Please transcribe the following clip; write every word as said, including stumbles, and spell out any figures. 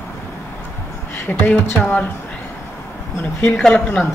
সেটাই হচ্ছে আমার মানে ফিল কালারটা না।